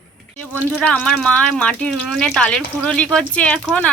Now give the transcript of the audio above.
বন্ধুরা, আমার মা মাটির উনুনে তালের খুরুলি করছে এখন।